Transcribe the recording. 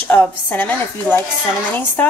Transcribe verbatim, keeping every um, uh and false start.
Of cinnamon if you like cinnamony stuff.